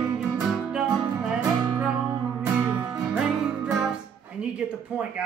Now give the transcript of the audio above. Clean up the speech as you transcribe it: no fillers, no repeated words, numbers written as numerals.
You moved on that ain't grown of you. Raindrops, and you get the point, guys.